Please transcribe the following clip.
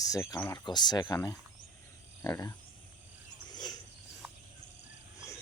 সে কামার করছে এখানে এটা।